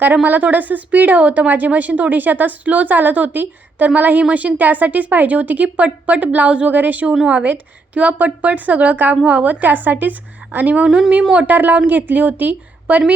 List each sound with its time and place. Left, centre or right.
0.0 s a woman's voice: right